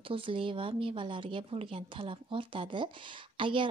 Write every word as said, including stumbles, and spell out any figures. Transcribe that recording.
Tuzli va mevalarga bo'lgan talab ortadi. Agar.